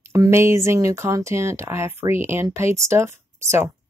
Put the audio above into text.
Amazing new content. I have free and paid stuff. So